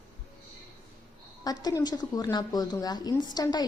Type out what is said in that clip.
10 நிமிஷத்துக்கு ஊறினா போதுங்க. இன்ஸ்டண்ட்டாக.